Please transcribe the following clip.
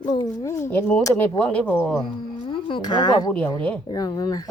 โอ้ย เห็ดหมูจะไม่พวงเด้พ่อ ขา ของพ่อผู้เดียวเด้ พี่น้องนั่นนะ